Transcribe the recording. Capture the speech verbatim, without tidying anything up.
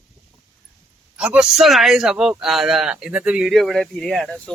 അപ്പൊ so guys, അപ്പൊ ആ, ദാ ഇന്നത്തെ വീഡിയോ ഇവിടെ തീരുകയാണ്. സോ.